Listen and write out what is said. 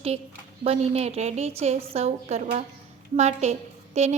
Stick બનીને ready છે સર્વ કરવા માટે. તેને.